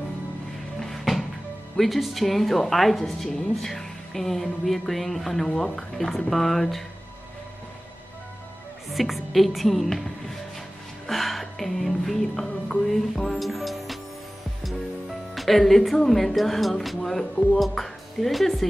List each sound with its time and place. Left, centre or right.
0.7 s music: centre
1.8 s a woman's voice: centre
8.9 s a woman's voice: centre
11.1 s music: centre
15.3 s a woman's voice: centre